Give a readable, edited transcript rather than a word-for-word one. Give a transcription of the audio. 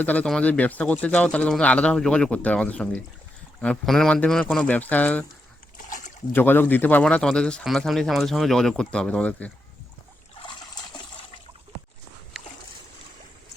তাহলে তোমাদের ব্যবসা করতে চাও, তাহলে তোমাদের আলাদাভাবে যোগাযোগ করতে হবে আমাদের সঙ্গে। আর ফোনের মাধ্যমে কোনো ব্যবসার যোগাযোগ দিতে পারবো না, তোমাদেরকে সামনাসামনি এসে আমাদের সঙ্গে যোগাযোগ করতে হবে তোমাদেরকে।